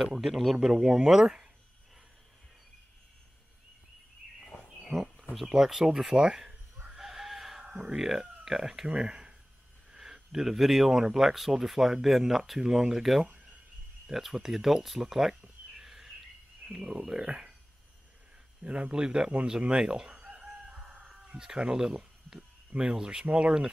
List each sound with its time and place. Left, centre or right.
0.0 s speech: centre
4.8 s a sound: centre
5.3 s speech: centre
6.9 s chicken: centre
7.7 s speech: centre
15.7 s a sound: centre
18.6 s speech: right
19.7 s chicken: centre
21.3 s speech: centre